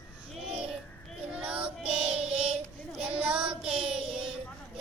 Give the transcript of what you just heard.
L O K A L O K A.